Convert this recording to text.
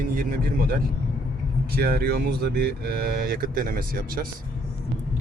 2021 model Kia Rio'muzla bir yakıt denemesi yapacağız.